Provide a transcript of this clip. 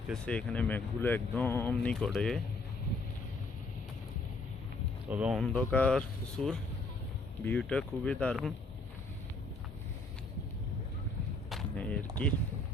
এখানে মেঘগুলো একদম নিকটে, তবে অন্ধকার প্রচুর, ভিউটা খুবই দারুণ। এই আর কি।